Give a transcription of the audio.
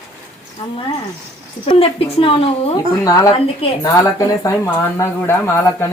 అమ్మా ఇప్పుడు తెప్పించినావు నువ్వు. ఇప్పుడు అందుకే. నా లక్కనే సాయి, మా అన్న కూడా మా లక్కనే.